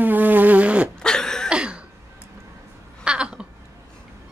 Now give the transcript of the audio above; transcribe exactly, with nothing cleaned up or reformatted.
Ow.